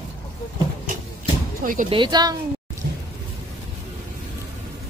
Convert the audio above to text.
저 이거 내장.